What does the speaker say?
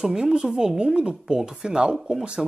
Assumimos o volume do ponto final como sendo